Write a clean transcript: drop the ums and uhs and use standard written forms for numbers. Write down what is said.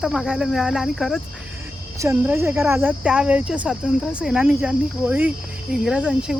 बघायला मिळालं. आणि खरंच चंद्रशेखर आझाद त्यावेळचे स्वातंत्र्य सेनानी, ज्यांनी गोळी इंग्रजांची.